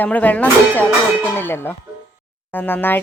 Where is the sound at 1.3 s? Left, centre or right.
Left.